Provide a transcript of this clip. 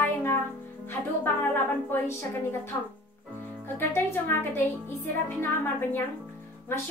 Nga hadu bang lalaban poi shakani ka thong. Ka kerteng jonga kadai isira phina marbanyang. Nga.